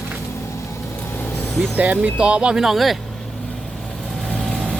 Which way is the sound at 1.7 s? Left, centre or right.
Right.